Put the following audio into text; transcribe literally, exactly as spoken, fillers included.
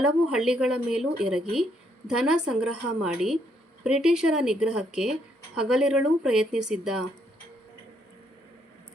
ಹಲವು ಹಳ್ಳಿಗಳ ಮೇಲೂ ಎರಗಿ ಧನ ಸಂಗ್ರಹ ಮಾಡಿ ಬ್ರಿಟಿಷರ ನಿಗ್ರಹಕ್ಕೆ ಹಗಲಿರುಳೂ ಪ್ರಯತ್ನಿಸಿದ್ದ.